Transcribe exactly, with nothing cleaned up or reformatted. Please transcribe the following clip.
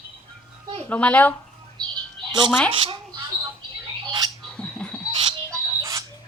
ลงมาเร็ว ลงไหม